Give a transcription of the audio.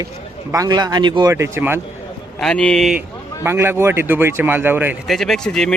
बांगला आणि गुवाहाटीचे माल आणि बांगला, गुवाहाटी, दुबईचे माल जाऊ राहिले. त्याच्यापेक्षा जे.